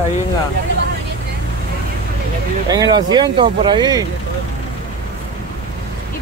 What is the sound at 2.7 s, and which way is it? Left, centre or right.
Speech, centre.